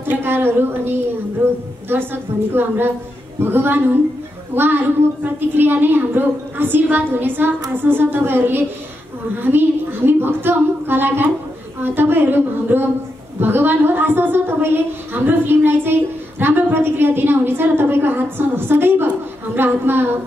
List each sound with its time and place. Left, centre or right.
0.0 s a woman's voice: right